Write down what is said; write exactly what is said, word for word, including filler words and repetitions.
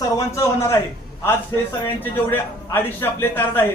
सर्वांचं होणार आहे. आज हे सगळ्यांचे जेवढे अडीचशे आपले कार्ड आहेत.